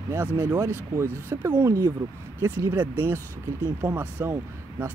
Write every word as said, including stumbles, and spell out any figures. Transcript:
né, as melhores coisas. Se você pegou um livro, que esse livro é denso, que ele tem informação nas